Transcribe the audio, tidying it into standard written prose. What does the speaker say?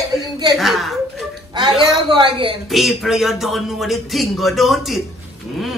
You get it. Alright, here we go again. People, you don't know the thing go, don't it?